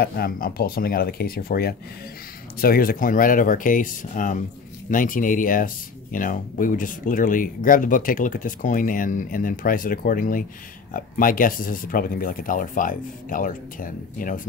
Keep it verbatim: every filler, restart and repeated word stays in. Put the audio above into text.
Um, I'll pull something out of the case here for you. So here's a coin right out of our case, um, nineteen eighty S. You know, we would just literally grab the book, take a look at this coin, and, and then price it accordingly. Uh, my guess is this is probably gonna be like a dollar five, dollar ten. You know, it's